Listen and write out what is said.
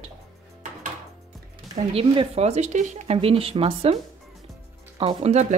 Dann geben wir vorsichtig ein wenig Masse auf unser Blech.